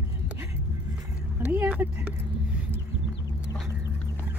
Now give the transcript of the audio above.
Let me have it.